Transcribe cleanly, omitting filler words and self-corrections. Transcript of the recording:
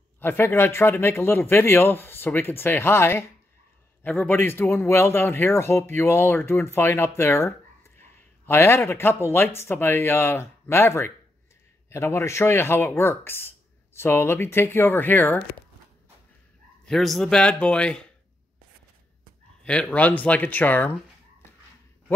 I figured I'd try to make a little video so we could say hi. Everybody's doing well down here. Hope you all are doing fine up there. I added a couple lights to my Maverick, and I want to show you how it works. So let me take you over here. Here's the bad boy. It runs like a charm.